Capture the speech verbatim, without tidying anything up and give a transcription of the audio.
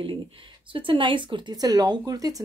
So it's a nice kurti, it's a long kurti, it's.